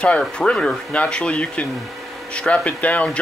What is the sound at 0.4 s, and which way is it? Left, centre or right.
Speech, centre.